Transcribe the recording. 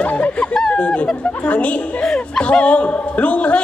นี่อันนี้ทองลุงให้